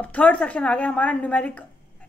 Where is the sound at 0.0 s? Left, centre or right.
Left.